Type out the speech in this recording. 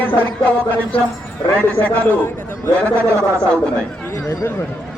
సరిగ్గా 1 నిమిషం 2 సెకండ్లు వెనకంజలో కొనసాగుతున్నాయి.